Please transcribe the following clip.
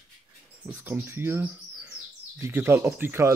Was kommt hier? Digital Optical.